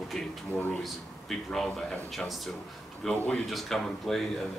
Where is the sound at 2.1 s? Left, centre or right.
Centre.